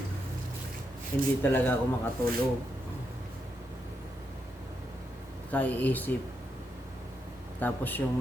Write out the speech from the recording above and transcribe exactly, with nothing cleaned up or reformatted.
Hindi talaga ako makatulog. Kaiisip. Tapos yung